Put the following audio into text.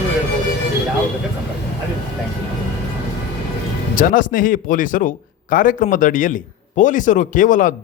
ಹೇಳ್ಬೋದು, ಯಾವ ಬೇಕಾದ್ರೆ ಸಂಪರ್ಕ ಮಾಡಿ. Thank you. ಜನಸ್ನೇಹಿ ಪೊಲೀಸರು ಕಾರ್ಯಕ್ರಮದಡಿಯಲ್ಲಿ ಪೊಲೀಸರು ಕೇವಲ.